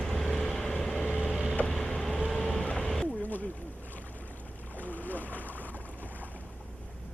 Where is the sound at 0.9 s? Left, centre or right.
Left.